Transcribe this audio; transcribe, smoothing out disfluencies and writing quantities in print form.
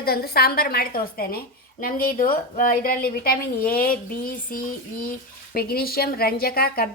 ಇದೊಂದು ಸಾಂಬಾರು ಮಾಡಿ ತೋರಿಸ್ತೇನೆ. ನಮಗೆ ಇದು ಇದರಲ್ಲಿ vitamin A, B, C, E, magnesium, ರಂಜಕ, ಕಬ್ಬಿಣ.